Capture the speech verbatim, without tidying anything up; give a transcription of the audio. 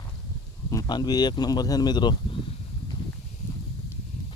માંડવી એક નંબર છે ને મિત્રો.